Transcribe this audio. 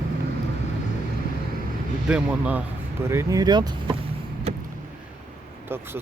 Йдемо на передній ряд. Так все.